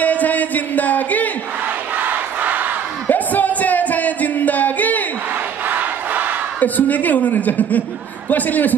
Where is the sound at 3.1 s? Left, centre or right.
Left.